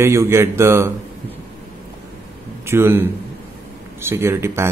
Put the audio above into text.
Here you get the Zhiyun security patch.